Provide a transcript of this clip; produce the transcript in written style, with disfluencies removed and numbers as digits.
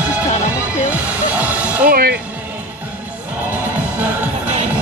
Ze staan allemaal stil. Hoi.